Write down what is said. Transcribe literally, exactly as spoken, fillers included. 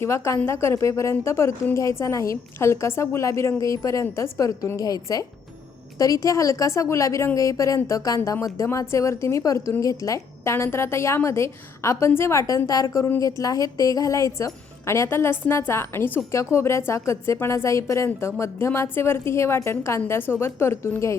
किंवा कांदा करपेपर्यंत परतून घ्यायचा नाही, हलकासा गुलाबी रंग येईपर्यंतच परतून घ्यायचा आहे. तर इथे हलकासा गुलाबी रंग येईपर्यंत कांदा मध्यम आचेवरती मी परतून घेतलाय. त्यानंतर आता यामध्ये आपण जे वाटण तयार करून घेतलं आहे ते घालायचं आणि आता लसणाचा आणि सुक्या खोबऱ्याचा कच्चेपणा जाईपर्यंत मध्यम आचेवरती हे वाटण कांद्यासोबत परतून घ्यायचं.